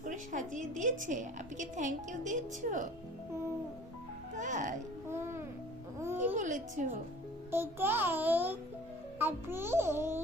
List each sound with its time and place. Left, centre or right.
0.0 s a woman's voice: right
4.4 s speech: right
5.0 s music: centre
6.3 s a woman's voice: right
7.5 s a child's voice: centre